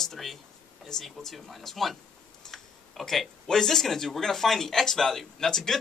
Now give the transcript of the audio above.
3 is equal to minus 1. Okay, what is this going to do? We're going to find the x value. And that's a good